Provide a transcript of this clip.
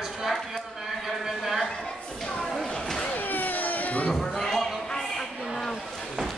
Distract the other man, get him in there. Here we go for another walk-up. Out of your mouth.